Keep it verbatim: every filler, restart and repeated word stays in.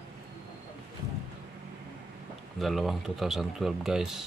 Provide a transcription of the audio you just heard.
Dalawang two thousand twelve guys.